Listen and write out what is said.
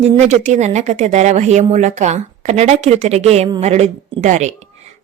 ನಿನ್ನ ಜೊತೆ ನನ್ನ ಕತೆ ಧಾರಾವಾಹಿಯ ಮೂಲಕ ಕನ್ನಡ ಕಿರುತೆರೆಗೆ ಮರಳಿದ್ದಾರೆ.